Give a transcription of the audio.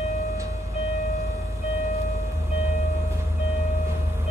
(no speech)